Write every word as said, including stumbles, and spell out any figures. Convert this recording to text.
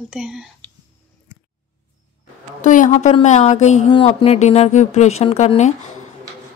चलते हैं। तो यहाँ पर मैं आ गई हूँ अपने डिनर की प्रिपरेशन करने।